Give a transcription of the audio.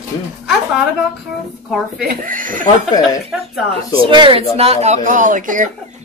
I thought about Carfin. Parfait. I swear it's not alcoholic here.